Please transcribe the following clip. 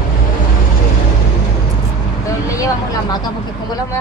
Pero le llevamos la hamaca porque como la